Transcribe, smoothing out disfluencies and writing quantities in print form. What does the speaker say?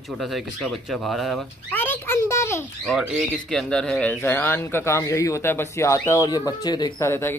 छोटा सा एक इसका बच्चा बाहर आया हुआ और एक अंदर है और एक इसके अंदर है। ज़यान का काम यही होता है, बस ये आता है और ये बच्चे देखता रहता है कि।